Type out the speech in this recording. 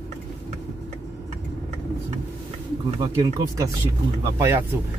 Kurwa, kierunkowskaz się kurwa pajacu.